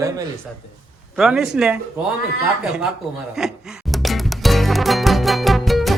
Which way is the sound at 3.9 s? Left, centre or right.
Centre.